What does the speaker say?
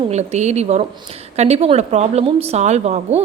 உங்களை தேடி வரும். கண்டிப்பாக உங்களோட ப்ராப்ளமும் சால்வ் ஆகும்.